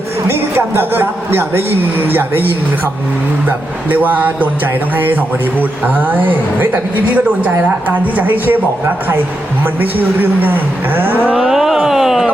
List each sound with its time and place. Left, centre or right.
0.3 s a man's voice: right
3.8 s a man's voice: right
9.8 s a man's voice: right
11.3 s a sound: centre